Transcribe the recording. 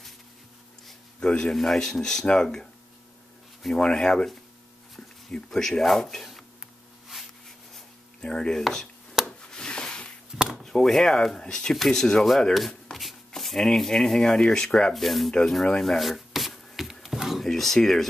Goes in nice and snug. When you want to have it, you push it out. There it is. So what we have is two pieces of leather. Anything out of your scrap bin, doesn't really matter. As you see, there's